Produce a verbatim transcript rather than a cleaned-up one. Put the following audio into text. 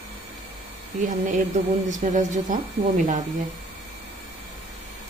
ये हमने एक दो बूंद इसमें रस जो था वो मिला दिया।